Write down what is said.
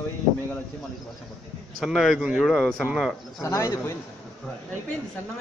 మేఘాలు వచ్చి మళ్ళీ వర్షం పడుతుంది. సన్నగా అవుతుంది చూడు, సన్న. సన్నగా అయితే పోయింది సార్. అయిపోయింది సన్న.